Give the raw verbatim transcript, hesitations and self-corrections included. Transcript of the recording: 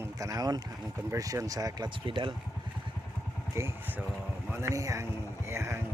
Tanawon ang conversion sa clutch pedal. Okay, so mao na ni ang iyahang.